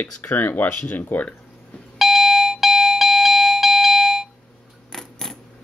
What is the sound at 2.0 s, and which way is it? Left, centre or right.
Alarm, centre.